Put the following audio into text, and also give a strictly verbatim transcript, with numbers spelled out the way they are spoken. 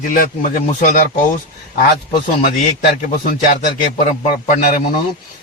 जिल्ह्यात म्हणजे मुसळधार पाऊस आजपासून म्हणजे एक तारखेपासून चार तारखेपर्यंत पडणार आहे म्हणून.